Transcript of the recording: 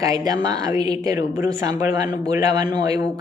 કાયદામાં આવી રીતે રૂબરૂ સાંભળવાનું, બોલાવવાનું એવું.